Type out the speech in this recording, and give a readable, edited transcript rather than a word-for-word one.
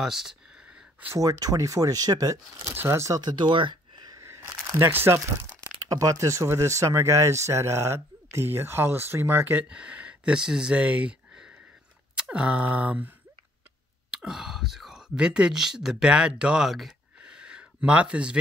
Cost $4.24 to ship it. So that's out the door. Next up, I bought this over this summer, guys, at the Hollis Flea Market. This is a what's it called? Vintage The Bad Dog. Martha's.